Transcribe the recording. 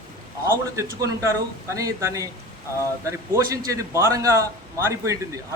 ఆవులు తెచ్చుకొని ఉంటారు, కానీ దాన్ని పోషించేది భారంగా మారిపోయి ఉంటుంది.